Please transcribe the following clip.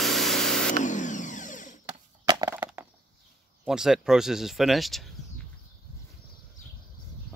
Once that process is finished,